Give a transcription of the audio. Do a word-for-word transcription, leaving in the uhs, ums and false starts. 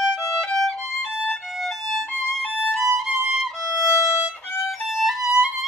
(no speech)